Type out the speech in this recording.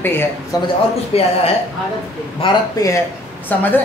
पे है, समझ, और कुछ पे आया है, भारत पे है, समझ रहे।